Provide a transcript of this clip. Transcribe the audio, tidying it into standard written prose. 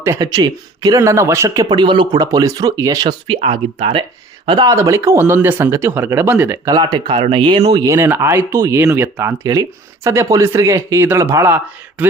ಹಚ್ಚಿ ಕಿರಣ್ ವಶಕ್ಕೆ ಪಡೆಯುವಲ್ಲೂ ಕೂಡ ಪೊಲೀಸರು ಯಶಸ್ವಿ ಆಗಿದ್ದಾರೆ. ಅದಾದ ಬಳಿಕ ಒಂದೊಂದೇ ಸಂಗತಿ ಹೊರಗಡೆ ಬಂದಿದೆ. ಗಲಾಟೆ ಕಾರಣ ಏನು, ಏನೇನು ಆಯಿತು, ಏನು ಎತ್ತ ಅಂತ ಹೇಳಿ. ಸದ್ಯ ಪೊಲೀಸರಿಗೆ ಇದರಲ್ಲಿ ಬಹಳ.